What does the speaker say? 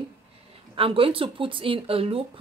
I'm going to put in a loop.